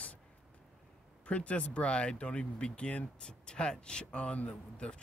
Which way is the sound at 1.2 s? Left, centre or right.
Left.